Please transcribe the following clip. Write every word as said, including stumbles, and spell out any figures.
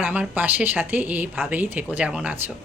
আমার পাশে সাথে এইভাবেই থেকো যেমন আছো।